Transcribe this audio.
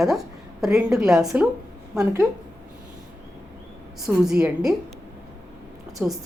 కదా, 2 గ్లాసులు మనకి సూజీ అండి.